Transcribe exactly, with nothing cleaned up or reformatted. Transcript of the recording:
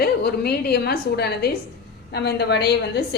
ஒரு மீடியமாக சூடானது நம்ம இந்த வடையை வந்து.